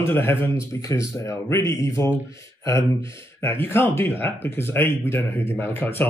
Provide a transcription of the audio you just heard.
Under the heavens because they are really evil. And now you can't do that because A, we don't know who the Amalekites